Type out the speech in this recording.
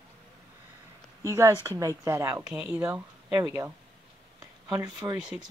You guys can make that out, can't you, though? There we go. 146.